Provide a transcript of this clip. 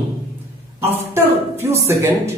After few seconds,